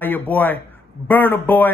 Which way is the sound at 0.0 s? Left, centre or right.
Centre.